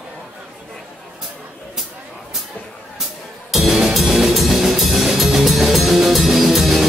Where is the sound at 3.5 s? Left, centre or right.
Centre.